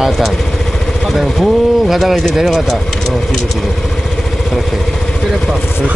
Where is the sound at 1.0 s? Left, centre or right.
Centre.